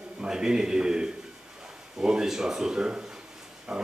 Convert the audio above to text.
Mai bine de 80% a